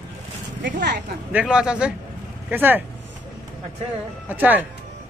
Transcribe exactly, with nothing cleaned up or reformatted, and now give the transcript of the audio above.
देखला है। देख लो अच्छा से, कैसा है? अच्छा है। अच्छा है।